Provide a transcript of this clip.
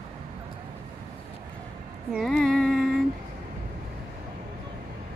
Yan.